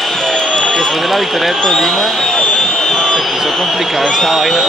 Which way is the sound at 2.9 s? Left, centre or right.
Left.